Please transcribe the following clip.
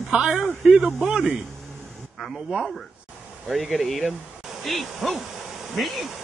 Vampire? He's a bunny. I'm a walrus. Are you going to eat him? Eat who? Me?